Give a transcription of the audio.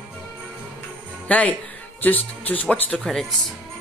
Hey, just watch the credits.